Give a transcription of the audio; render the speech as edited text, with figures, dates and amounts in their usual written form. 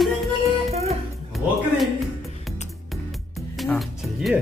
നോക്ക് നീ. ചെയ്യേ.